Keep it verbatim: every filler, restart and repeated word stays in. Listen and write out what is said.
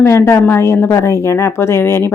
വേണ്ട അമ്മായി എന്ന് പറയുകയാണ്. അപ്പോൾ ദേവയാനി.